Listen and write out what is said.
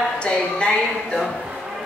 Kitail laindo.